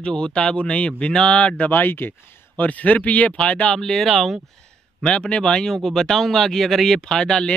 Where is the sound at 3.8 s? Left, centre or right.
Centre.